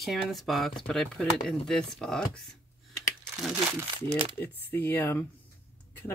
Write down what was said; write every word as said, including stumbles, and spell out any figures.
Came in this box, but I put it in this box. I don't know if you can see it. It's the um, kind of